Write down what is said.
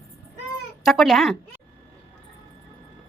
ತಕ್ಕೊಡ್ಲ್ಯಾ?